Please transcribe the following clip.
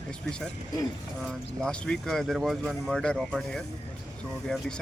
SP sir. Last week there was one murder occurred here. So we have decided.